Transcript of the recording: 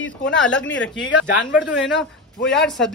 इसको ना अलग नहीं रखिएगा। जानवर जो है ना वो यार।